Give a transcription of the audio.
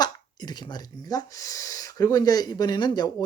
이렇게 말해줍니다. 그리고 이제 이번에는 이제